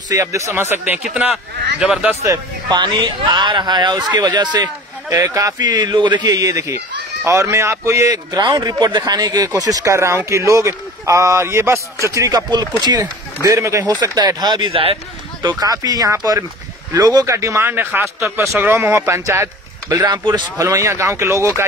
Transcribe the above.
से आप देख समझ सकते हैं कितना जबरदस्त पानी आ रहा है, उसकी वजह से काफी लोग देखिए, ये देखिए। और मैं आपको ये ग्राउंड रिपोर्ट दिखाने की कोशिश कर रहा हूं कि लोग, ये बस चचरी का पुल कुछ ही देर में कहीं हो सकता है ढह भी जाए। तो काफी यहाँ पर लोगों का डिमांड है, खासतौर पर सगरौ महुआ पंचायत बलरामपुर भलवैया गांव के लोगों का।